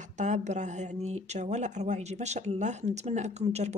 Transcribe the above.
طاب، راه يعني جا ولا أروع، يجي ما شاء الله. نتمنى انكم تجربوا.